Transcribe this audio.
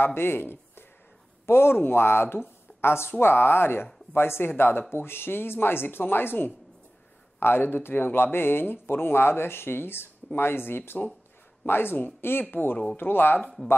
ABN. Por um lado, a sua área vai ser dada por x mais y mais 1. A área do triângulo ABN, por um lado, é x mais y mais 1. E, por outro lado,